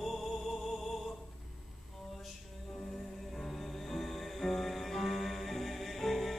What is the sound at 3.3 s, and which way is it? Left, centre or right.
Music, centre.